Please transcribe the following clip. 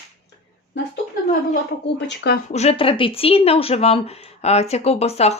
Наступна моя була покупочка, уже традиційна, вже вам ця ковбаса.